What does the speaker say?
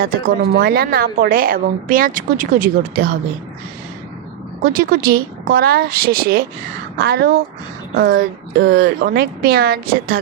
যাতে কোনো ময়লা না পড়ে এবং পেঁয়াজ কুচি কুচি করতে হবে। কুচি কুচি করা শেষে আরও অনেক পেঁয়াজ।